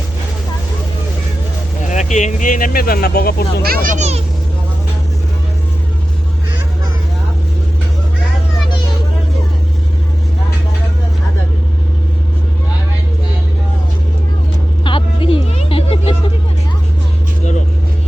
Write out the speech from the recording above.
আপনারা কি এন দিয়েই নেমে যান না বগা পর্যন্ত? হাত দিয়ে। ধরো।